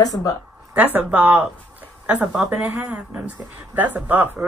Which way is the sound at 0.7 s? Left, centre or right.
Centre.